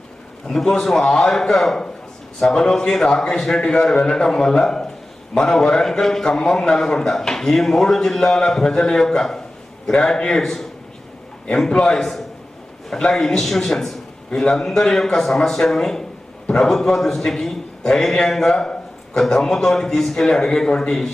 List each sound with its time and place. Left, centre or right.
0.4 s a man's voice: centre